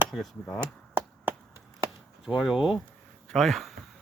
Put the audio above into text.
하겠습니다. 좋아요. 좋아요.